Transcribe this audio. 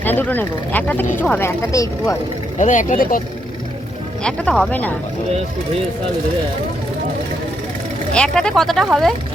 না, দুটো নেবো। একটাতে কিছু হবে, একটাতে একটু হবে। দাদা, একটাতে কত? একটাতে হবে না। একটাতে কতটা হবে?